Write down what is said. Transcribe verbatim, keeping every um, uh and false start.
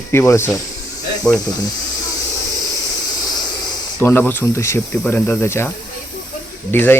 पिवळसर बघू शकता तुम्ही, तोंडापासून तर शेपटीपर्यंत त्याच्या डिझाईन.